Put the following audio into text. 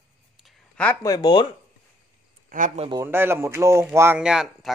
H14. H14 đây là một lô hoàng nhạn.